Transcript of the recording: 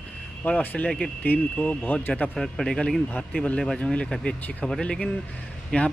और ऑस्ट्रेलिया की टीम को बहुत ज़्यादा फर्क पड़ेगा, लेकिन भारतीय बल्लेबाजों के लिए काफ़ी अच्छी खबर है। लेकिन यहाँ।